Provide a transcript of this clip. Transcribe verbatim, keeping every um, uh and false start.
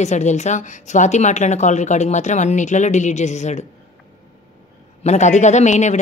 చేశాడు తెలుసా? స్వాతి మాట్లాడిన కాల్ రికార్డింగ్ మాత్రం అన్నిట్లలో డిలీట్ చేసేసాడు. మనకు అది కదా మెయిన్ ఎవిడెన్స్.